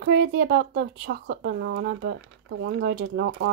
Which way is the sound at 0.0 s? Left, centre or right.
Right.